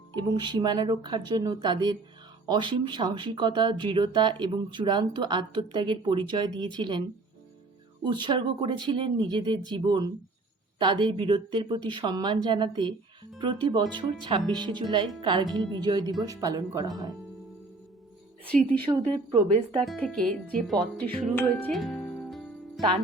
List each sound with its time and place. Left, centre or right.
0.1 s speech: centre
8.0 s speech: centre
18.4 s speech: centre
18.9 s speech: centre
19.8 s speech: centre